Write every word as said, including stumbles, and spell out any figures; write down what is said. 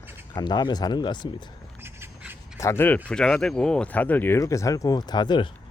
감당하며 사는 것 같습니다. 다들 부자가 되고 다들 여유롭게 살고 다들.